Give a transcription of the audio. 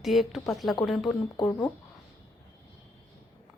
দিয়ে একটু পাতলা করে করব।